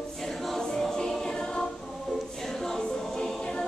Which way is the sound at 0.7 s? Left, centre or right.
Centre.